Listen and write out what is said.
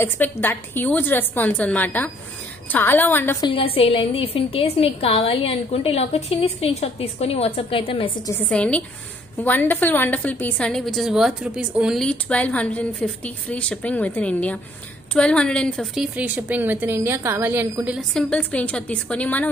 Expect that huge response అనమాట. చాలా వండర్ఫుల్గా sale అయింది. If in case మీకు కావాలి అనుకుంటే ఇలా ఒక చిన్ని స్క్రీన్ షాట్ తీసుకొని వాట్సాప్కి అయితే మెసేజ్ చేసేసేయండి. Wonderful wonderful piece అండి, which is worth rupees only 1250, free shipping within India. 1250, free shipping within India. కావాలి అనుకుంటే ఇలా simple screen shot తీసుకొని మన